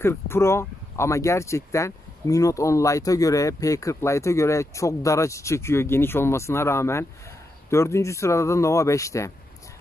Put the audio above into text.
Pro ama gerçekten Mi Note 10 Lite'a göre, P40 Lite'a göre çok dar açı çekiyor geniş olmasına rağmen. Dördüncü sırada da Nova 5'te.